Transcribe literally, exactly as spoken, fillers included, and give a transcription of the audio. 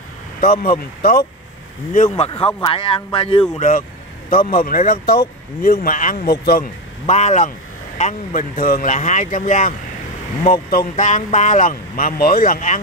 Tôm hùm tốt nhưng mà không phải ăn bao nhiêu cũng được. Tôm hùm nó rất tốt nhưng mà ăn một tuần ba lần, ăn bình thường là hai trăm gam. Một tuần ta ăn ba lần mà mỗi lần ăn.